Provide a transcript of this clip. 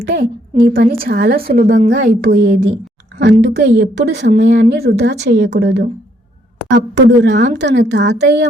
నీ పని చాలా సులభంగా అయిపోయేది. అందుకే ఎప్పుడు సమయాన్ని వృధా చేయకూడదు. అప్పుడు రామ్ తన తాతయ్య.